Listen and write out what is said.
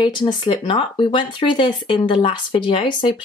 Creating a slip knot. We went through this in the last video, so